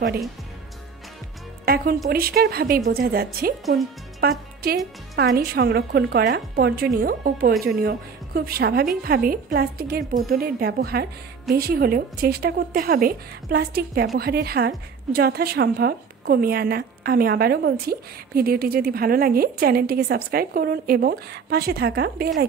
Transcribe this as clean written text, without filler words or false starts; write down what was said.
করে। এখন পরিষ্কারভাবেই বোঝা যাচ্ছে কোন পাত্রে পানি সংরক্ষণ করা বর্জনীয় ও প্রয়োজনীয়। খুব স্বাভাবিকভাবে প্লাস্টিকের বোতলের ব্যবহার বেশি হলেও চেষ্টা করতে হবে প্লাস্টিক ব্যবহারের হার যথাসম্ভব কমিয়ে আনা। আমি আবারও বলছি, ভিডিওটি যদি ভালো লাগে চ্যানেলটিকে সাবস্ক্রাইব করুন এবং পাশে থাকা বেল।